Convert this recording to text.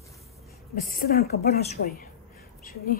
بس السادة هنكبرها شوية عشان إيه.